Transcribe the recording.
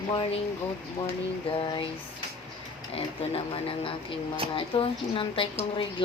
Morning, good morning, guys. Ito naman ang aking mga, ito, hinantay kong regla.